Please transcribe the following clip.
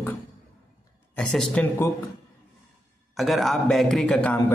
Assistant cook, अगर आप bakery का काम।